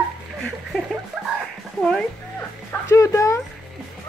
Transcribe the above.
Why? Judah.